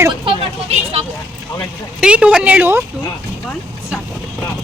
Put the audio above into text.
3, 2, 1 ಹೇಳು. 1, start.